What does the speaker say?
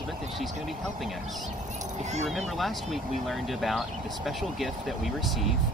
And she's going to be helping us. If you remember last week, we learned about the special gift that we receive.